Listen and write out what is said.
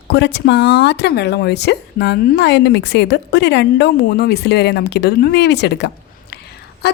കുറച്ച് മാത്രം വെള്ളമൊഴിച്ച് നന്നായി ഒന്ന് മിക്സ് ചെയ്ത് ഒരു രണ്ടോ മൂന്നോ വിസിൽ വരെ നമുക്കിതൊന്ന് വേവിച്ചെടുക്കാം.